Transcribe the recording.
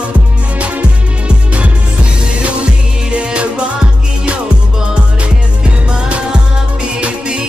Sweet little lady, rocking your body, feel my heartbeat.